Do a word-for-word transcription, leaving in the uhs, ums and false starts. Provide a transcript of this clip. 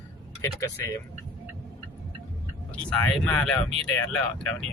เพชรเกษม สายมาแล้วมีแดดแล้วแถวนี้